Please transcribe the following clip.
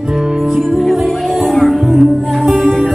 You in the moonlight.